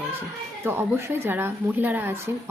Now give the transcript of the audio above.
তো অবশ্যই যারা মহিলারা আছেন।